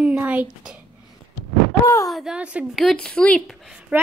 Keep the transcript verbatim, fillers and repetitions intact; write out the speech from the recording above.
Night. Oh, that's a good sleep. Right?